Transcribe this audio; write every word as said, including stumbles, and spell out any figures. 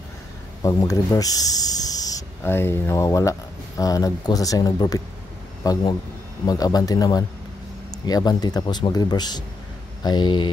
Pag mag-reverse ay nawawala, uh, nagkusa siyang nag-perfect. Pag mag- mag-abante naman, iabante tapos mag-reverse ay.